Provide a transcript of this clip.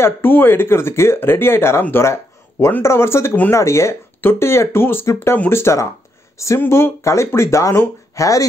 2 எடுக்கிறதுக்கு ரெடி ஆயிட்டாராம் துரை. 1.5 வருஷத்துக்கு முன்னாடியே தொட்டிலையா 2 ஸ்கிரிப்டை முடிச்சிட்டாராம். சிம்பு, கலைப்புலி தானு, ஹாரி.